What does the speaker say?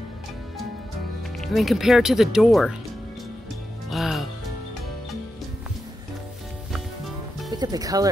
I mean, compared to the door. Wow. Look at the color.